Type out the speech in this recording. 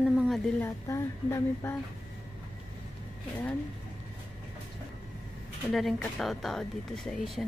Ng mga dilata. Ang dami pa. Ayan. Wala rin katao-tao dito sa Asian.